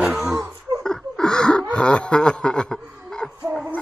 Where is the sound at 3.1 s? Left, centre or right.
Centre.